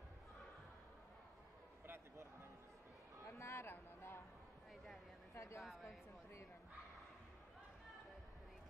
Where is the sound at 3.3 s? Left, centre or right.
Left.